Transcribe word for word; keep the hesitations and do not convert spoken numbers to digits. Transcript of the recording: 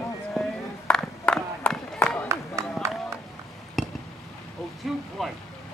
Oh two play.